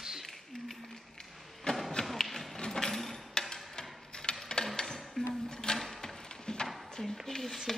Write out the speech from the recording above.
Mountain. T'as une publicidade.